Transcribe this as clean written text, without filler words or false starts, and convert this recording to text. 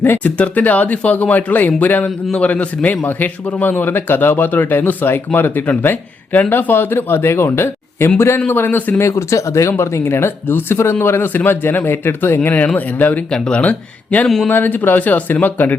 ചിത്രത്തിന്റെ ആദ്യ ഭാഗമായിട്ടുള്ള എമ്പുരാൻ എന്ന് പറയുന്ന സിനിമയെ മഹേഷ് വർമ്മ എന്ന് പറയുന്ന കഥാപാത്രമായിട്ടായിരുന്നു സായ്കുമാർ എത്തിയിട്ടുള്ളത്. രണ്ടാം ഭാഗത്തിലും അദ്ദേഹമുണ്ട്. എമ്പുരാൻ എന്ന് പറയുന്ന സിനിമയെക്കുറിച്ച് അദ്ദേഹം പറഞ്ഞ ഇങ്ങനെയാണ്: ലൂസിഫർ എന്ന് പറയുന്ന സിനിമ ജനം ഏറ്റെടുത്തത് എങ്ങനെയാണെന്ന് എല്ലാവരും കണ്ടതാണ്. ഞാൻ 3-4 പ്രാവശ്യം ആ സിനിമ കണ്ടിട്ടുണ്ട്.